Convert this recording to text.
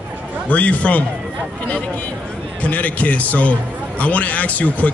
Where are you from? Connecticut. Connecticut. So I want to ask you a quick